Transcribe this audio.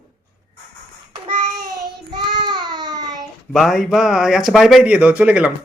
Bye bye. Bye bye. আচ্ছা, by bye দিয়ে দাও, চলে গেলাম।